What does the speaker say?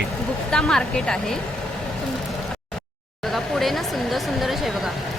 Gupta market आहे. बघा, पुढे ना सुंदर सुंदर असे बघा.